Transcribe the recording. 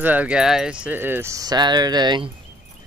What's up, guys? It is Saturday.